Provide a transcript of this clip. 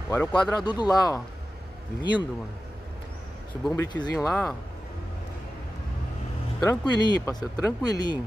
Olha o quadradudo lá, ó. Lindo, mano. Subiu um britezinho lá, ó. Tranquilinho, parceiro, tranquilinho.